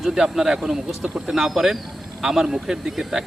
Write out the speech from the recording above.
যদি আপনারা এখনো মুখস্থ করতে না পারেন, আমার মুখের দিকে।